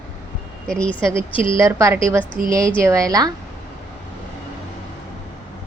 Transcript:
तर ही सगळी चिल्लर पार्टी बसलेली आहे जेवायला.